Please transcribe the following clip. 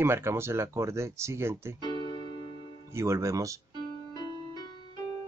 Y marcamos el acorde siguiente y volvemos.